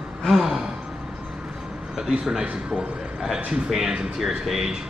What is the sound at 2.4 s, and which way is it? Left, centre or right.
Speech, right.